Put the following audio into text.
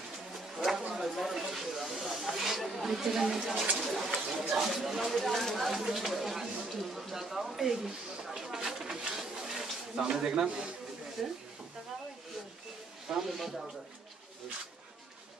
सामने देखना।